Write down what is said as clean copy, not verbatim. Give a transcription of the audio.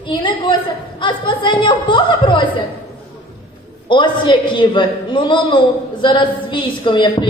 І не косять, а спасення в Бога просять. Ось які ви. Ну-ну-ну, зараз з військом я прийду.